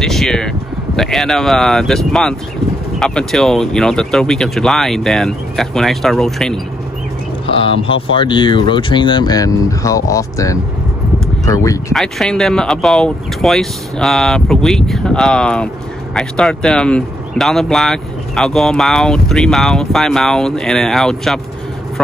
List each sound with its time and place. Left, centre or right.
0.0 s speech: centre
7.4 s speech: left
11.9 s speech: centre